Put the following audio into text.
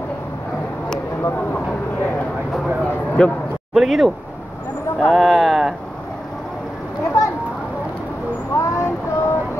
Jom. Apa lagi tu? Ah. Evan. 1, 2,